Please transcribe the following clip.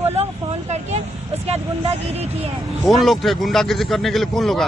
वो लोग फोन करके उसके बाद गुंडागिरी किए हैं। कौन लोग थे गुंडागिरी करने के लिए? कौन लोग?